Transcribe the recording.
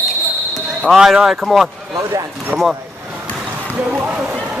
All right, come on. Slow down. Come on.